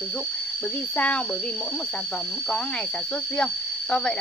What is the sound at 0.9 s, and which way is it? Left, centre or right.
Speech, centre.